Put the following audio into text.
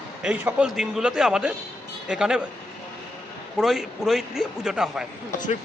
এই সকল দিনগুলোতে আমাদের এখানে পুরোহিত দিয়ে পুজোটা হয়।